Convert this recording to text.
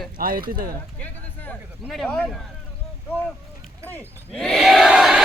ஆ, எடுத்துட்டு. 1 2 3.